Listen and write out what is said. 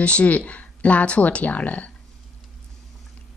就是拉错条了。